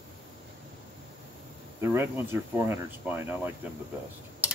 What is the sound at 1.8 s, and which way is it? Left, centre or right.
Speech, centre.